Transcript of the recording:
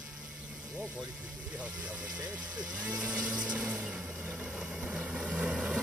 Ja, ich habe getestet.